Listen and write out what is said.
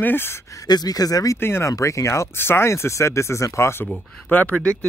This is because everything that I'm breaking out, science has said this isn't possible, but I predicted.